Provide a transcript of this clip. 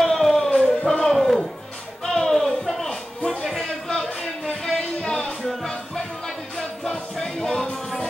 Oh, come on. Oh, come on. Put your hands up in the air. Just wave like you just don't care.